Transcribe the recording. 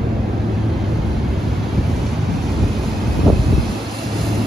(no speech)